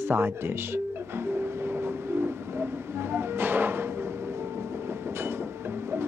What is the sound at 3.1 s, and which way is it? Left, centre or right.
Music, right.